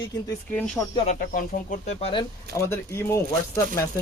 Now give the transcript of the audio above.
কিন্তু স্ক্রিনশট দিয়ে অর্ডারটা কনফার্ম করতে পারেন। আমাদের ইমো, হোয়াটসঅ্যাপ, মেসেঞ্জার।